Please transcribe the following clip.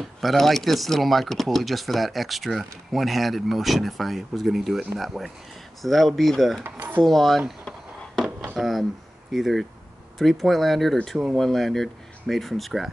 But I like this little micropulley just for that extra one-handed motion if I was going to do it in that way. So that would be the full-on either 3-point lanyard or 2-in-1 lanyard made from scratch.